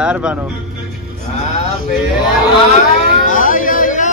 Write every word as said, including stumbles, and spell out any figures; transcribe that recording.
Árvano. Ah, ay, ay, ay.